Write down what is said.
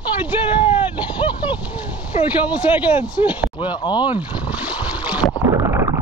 I did it! For a couple seconds. We're on.